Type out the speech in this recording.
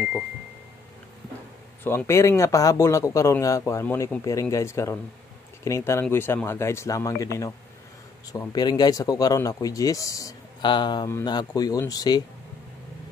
Ko. So ang pairing nga pahabol nako karon nga kuan mo ni kong pairing guides karon. Kining tanan ko sa mga guides lamang gyud nino. So ang pairing guides ako karon ako'y 10, na ako'y 11.